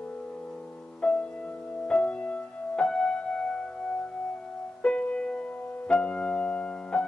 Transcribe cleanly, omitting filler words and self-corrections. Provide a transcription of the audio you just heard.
(no speech)